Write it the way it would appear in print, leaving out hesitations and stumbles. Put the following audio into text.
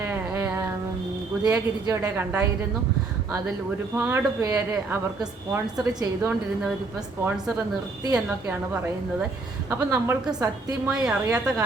ഉദയഗിരിജയുടെ കണ്ടായിരുന്നു. അതിൽ ഒരുപാട് പേര് അവർക്ക് സ്പോൺസർ ചെയ്തുകൊണ്ടിരുന്നവരിപ്പോൾ സ്പോൺസർ നിർത്തി എന്നൊക്കെയാണ് പറയുന്നത്. അപ്പം നമ്മൾക്ക് സത്യമായി അറിയാത്ത